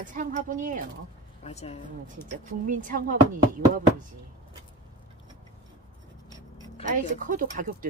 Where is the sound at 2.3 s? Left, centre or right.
Right.